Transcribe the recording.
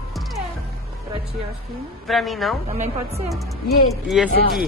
É. Pra ti, acho que... Pra mim não? Também pode ser. E esse? E esse aqui?